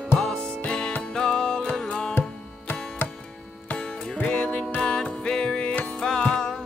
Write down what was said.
Lost and all alone, you're really not very far.